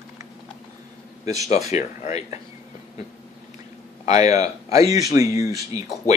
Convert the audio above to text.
This stuff here, all right. I usually use Equate.